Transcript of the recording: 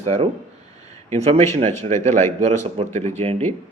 Information నచ్చినట్లయితే like ద్వారా support తెలియజేయండి.